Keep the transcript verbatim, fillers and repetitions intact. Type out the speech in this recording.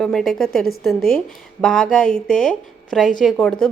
ఆటోమేటిక్గా తెలుస్తుంది. బాగా అయితే ఫ్రై చేయకూడదు.